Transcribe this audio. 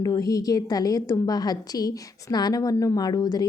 ಹೀಗೆ ತಲೆಯ ತುಂಬ ಹಚ್ಚಿ ಸ್ನಾನವನ್ನು ಮಾಡುವುದರಿಂದ.